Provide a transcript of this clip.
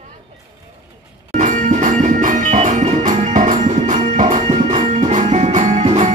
(no speech)